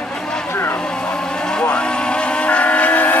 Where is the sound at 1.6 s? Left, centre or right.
Centre.